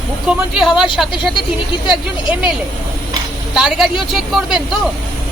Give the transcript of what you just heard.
মুখ্যমন্ত্রী হওয়ার সাথে সাথে তিনি কিন্তু একজন এমএলএ, তার গাড়িও চেক করবেন তো?